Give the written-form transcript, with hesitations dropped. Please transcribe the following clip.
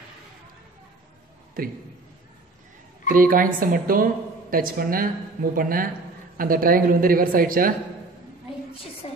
3. 3 காயின்ஸை மட்டும் டச் பண்ண, மூவ் பண்ண, அந்த ட்ரையாங்கிள் வந்து ரிவர்ஸ் ஆயிடுச்சா? ஆயிடுச்சு சார்.